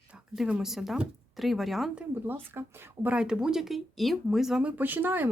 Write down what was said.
Так, дивимося, да? Три варіанти, будь ласка, обирайте будь-який, і ми з вами починаємо.